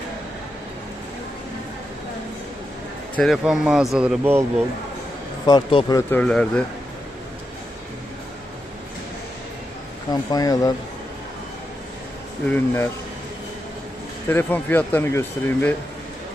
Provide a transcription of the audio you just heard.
Telefon mağazaları bol bol. Farklı operatörlerde. Kampanyalar, ürünler. Telefon fiyatlarını göstereyim ve.